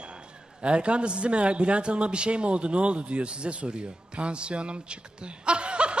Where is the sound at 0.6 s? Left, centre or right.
Right.